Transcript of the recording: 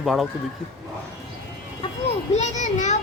বাড়াও তো দেখি। আপু, বিলাইটা নাও।